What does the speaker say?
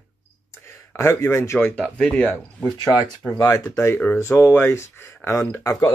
I hope you enjoyed that video. We've tried to provide the data as always, and I've got